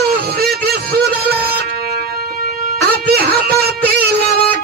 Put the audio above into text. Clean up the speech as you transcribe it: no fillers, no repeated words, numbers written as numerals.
सीधी सुनला आदि हमर दिलवा।